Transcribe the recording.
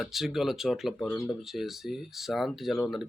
పచ్చికగల చోట్ల పరుండప చేసి శాంతి జలములు.